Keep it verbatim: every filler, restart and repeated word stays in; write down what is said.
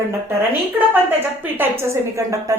Conductor आणि इकडं पण त्याच्यात पी टाईपचं सेमी कंडक्टर.